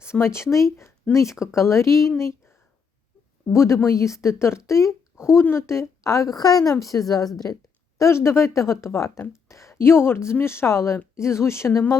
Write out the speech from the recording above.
Смачний, низькокалорійний. Будемо їсти торти, худнути, а хай нам всі заздрять. Тож давайте готувати. Йогурт змішали зі згущеним молоком.